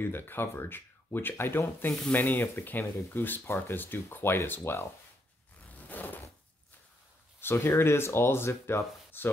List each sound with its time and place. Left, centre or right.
0.0 s speech: left
5.8 s a sound: left
7.3 s speech: left